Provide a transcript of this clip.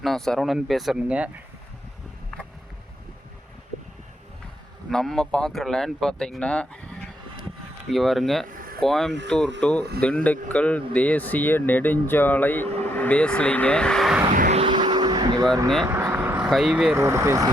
நான் சரவணன் பேசுகிறேனுங்க. நம்ம பார்க்குற லேண்ட் பார்த்தீங்கன்னா இங்கே பாருங்க, கோயம்புத்தூர் டு திண்டுக்கல் தேசிய நெடுஞ்சாலை பேஸ்லிங்க. இங்கே பாருங்க, ஹைவே ரோடு பேஸில்.